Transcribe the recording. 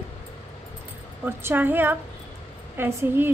और चाहे आप ऐसे ही।